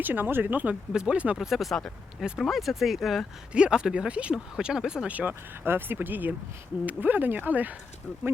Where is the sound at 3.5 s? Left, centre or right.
Centre.